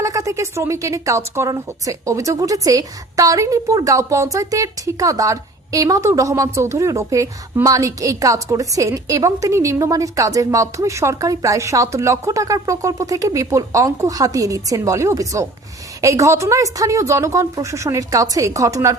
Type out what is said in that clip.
এলাকা থেকে শ্রমিক এনে কাজ করানো হচ্ছে। অভিযোগ উঠেছে, তারিণীপুর গাঁও পঞ্চায়েতের ঠিকাদার এমাদুর রহমান চৌধুরী ওরফে মানিক এই কাজ করেছেন এবং তিনি নিম্নমানের কাজের মাধ্যমে সরকারি প্রায় 7 লক্ষ টাকার প্রকল্প থেকে বিপুল অঙ্ক হাতিয়ে নিচ্ছেন বলে অভিযোগ। এই ঘটনায় স্থানীয় জনগণ প্রশাসনের কাছে ঘটনার